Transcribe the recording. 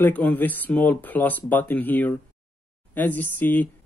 Click on this small plus button here. As you see,